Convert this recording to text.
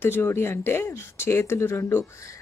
జోడి అంటే చేతులు రెండు.